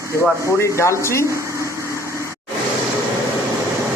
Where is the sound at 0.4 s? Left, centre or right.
Left.